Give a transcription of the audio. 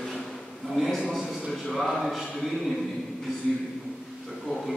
Na njej smo se srečevali s številnimi izzivi, tako.